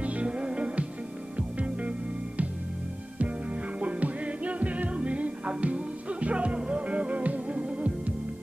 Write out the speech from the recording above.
But when you're near me, I lose control.